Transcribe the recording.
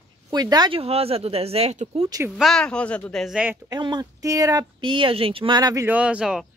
Cuidar de rosa do deserto, cultivar a rosa do deserto é uma terapia, gente, maravilhosa, ó.